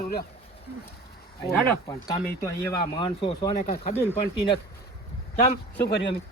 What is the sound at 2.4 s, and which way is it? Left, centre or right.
Speech, centre.